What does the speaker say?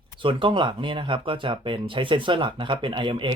ส่วนกล้องหลังเนี่ยนะครับก็จะเป็นใช้เซ็นเซอร์หลักนะครับเป็น IMX